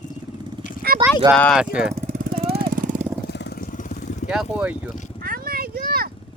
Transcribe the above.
આ ભાઈ. જો આ છે. ક્યાં ખોવાઈ ગયો? આમાં ગયો.